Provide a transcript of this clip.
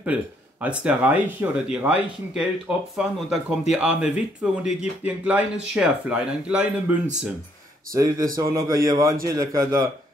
Als der Reiche oder die Reichen Geld opfern und da kommt die arme Witwe und die gibt ihr ein kleines Scherflein, eine kleine Münze. Setite se onoga evanđelja kada